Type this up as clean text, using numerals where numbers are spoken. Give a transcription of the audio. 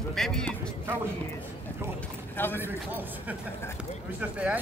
Maybe in 2 years. That wasn't even close. It was just the